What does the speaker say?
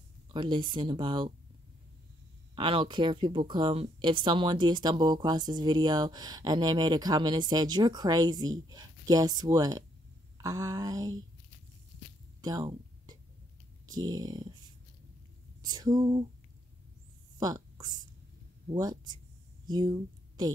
or listen about. I don't care if people come. If someone did stumble across this video and they made a comment and said, you're crazy. Guess what? I don't give two fucks what you think.